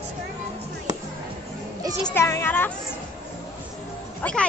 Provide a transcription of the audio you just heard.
Is he staring at us? Okay.